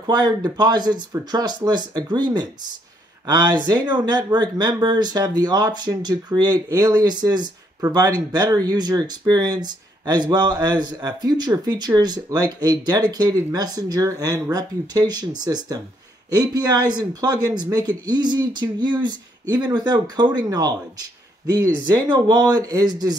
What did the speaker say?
Required deposits for trustless agreements. Zaino Network members have the option to create aliases, providing better user experience, as well as future features like a dedicated messenger and reputation system. APIs and plugins make it easy to use even without coding knowledge. The Zaino wallet is designed